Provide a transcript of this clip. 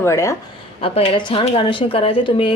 वड्या. आपण याला छान गार्निशिंग करायचे. तुम्ही.